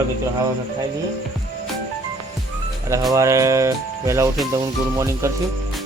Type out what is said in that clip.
મિત્રો, હવે અમે ખાઈ લઈએ અને સવારે વહેલા ઉઠીને તમને ગુડ મોર્નિંગ કરશું.